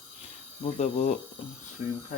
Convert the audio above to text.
Burada bu suyum.